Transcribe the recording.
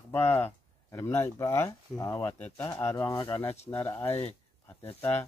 Ba rimna i·baa, anga wateta, aro anga gana china ra·e pateta.